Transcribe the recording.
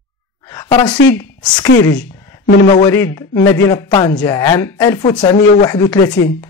رشيد سكيرج من مواليد مدينة طنجة عام 1931.